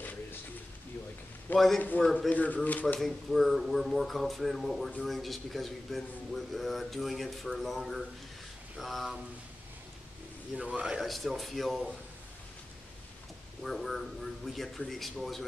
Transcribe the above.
Areas do you like? Well, I think we're a bigger group. I think we're more confident in what we're doing just because we've been doing it for longer. I still feel we get pretty exposed.